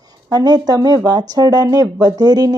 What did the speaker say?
અને તમે વાછરડાને વધેરીને.